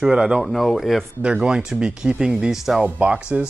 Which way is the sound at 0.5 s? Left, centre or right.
Centre.